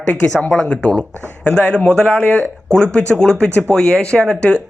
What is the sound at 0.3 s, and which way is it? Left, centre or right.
Speech, centre.